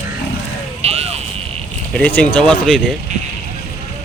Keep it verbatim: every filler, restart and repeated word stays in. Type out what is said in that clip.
रेसिंगचं वासरू आहे ते.